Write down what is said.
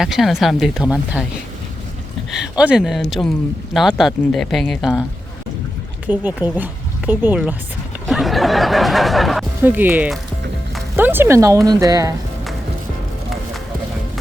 낚시하는 사람들이 더 많다. 어제는 좀 나왔다던데 뱅에가. 보고 보고 보고 올라왔어. 저기 던지면 나오는데.